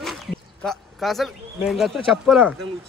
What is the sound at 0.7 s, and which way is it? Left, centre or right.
Speech, centre.